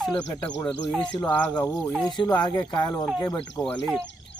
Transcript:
ఏసీలో పెట్టకూడదు, ఏసీలో ఆగవు. ఏసీలో ఆగే కాయల వరకే పెట్టుకోవాలి.